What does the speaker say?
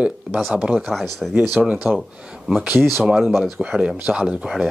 Baasaboorada kala haysta iyo is odhan talow ma kii Soomaalida baa laydinku xidhaya mise waxaa laydinku xidhaya?